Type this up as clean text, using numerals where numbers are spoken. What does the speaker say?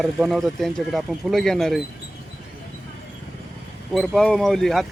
बनवतात त्यांच्याकडे आपण फुलं घेणार आहे. वर पाव माऊली हात.